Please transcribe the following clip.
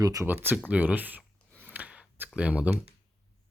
YouTube'a tıklıyoruz. Tıklayamadım.